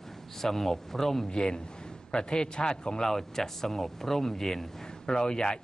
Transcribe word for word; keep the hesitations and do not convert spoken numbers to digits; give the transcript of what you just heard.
สงบร่มเย็น ประเทศชาติของเราจะสงบร่มเย็น เราอย่า